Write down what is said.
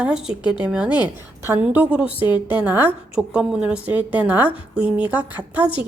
할 수 있게 되면은 단독으로 쓰일 때나 조건문으로 쓰일 때나 의미가 같아지게.